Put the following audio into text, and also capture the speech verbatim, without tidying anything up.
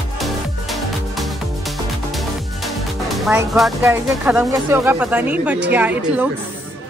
My God guys, ये खत्म कैसे होगा पता नहीं, but yeah, it looks.